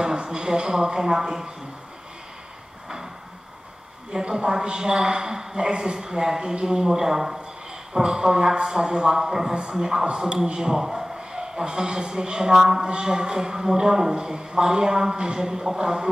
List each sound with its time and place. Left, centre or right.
0.0 s a woman's voice: right
4.1 s a woman's voice: centre